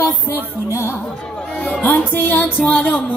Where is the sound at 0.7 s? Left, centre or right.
Left.